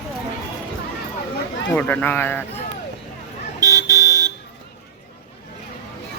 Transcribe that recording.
Udah.